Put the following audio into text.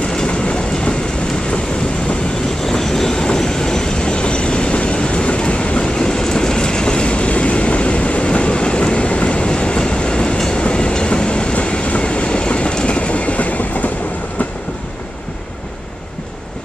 (no speech)